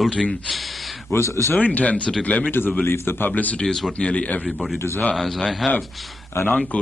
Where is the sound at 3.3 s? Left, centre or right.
Left.